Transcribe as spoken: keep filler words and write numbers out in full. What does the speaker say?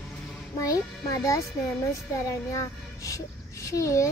My mother's name is Dharanya. She, she is.